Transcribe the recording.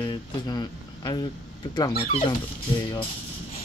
Tej twb dlaaj no tej zaag ntawm ces yuav.